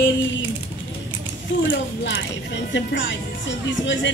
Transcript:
Very full of life and surprises. So this was a